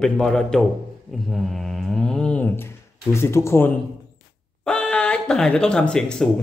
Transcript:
เป็นมรดก ดูสิทุกคน ตายแล้วต้องทำเสียงสูง